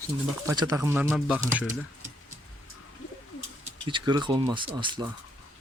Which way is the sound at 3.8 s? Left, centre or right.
Centre.